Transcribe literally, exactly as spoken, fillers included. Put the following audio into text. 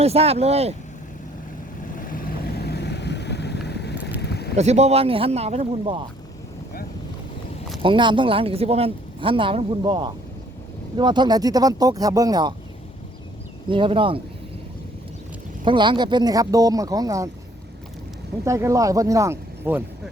ไม่ทราบเลย แต่สิบ่วางนี่หันหน้าไปทางพุ่นบ่ ห้องน้ำทั้งหลังนี่ก็สิบ่แม่นหันหน้าไปทางพุ่นบ่ หรือว่าทางไหนที่ตะวันตกถ้าเบิ่งแล้ว นี่ครับพี่น้อง ทั้งหลังก็เป็นนี่ครับโดมของอ่า หัวใจกันลอยเพิ่นพี่น้องพุ่น